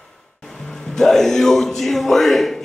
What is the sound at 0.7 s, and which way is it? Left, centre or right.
A man's voice, centre.